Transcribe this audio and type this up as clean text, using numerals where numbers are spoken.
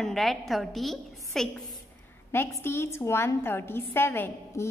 136. Next is 137.